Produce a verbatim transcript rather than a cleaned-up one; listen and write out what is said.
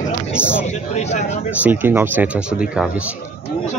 cinco mil e novecentos essa de cá, viu?